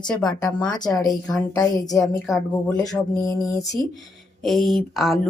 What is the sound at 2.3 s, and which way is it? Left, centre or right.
Speech, centre.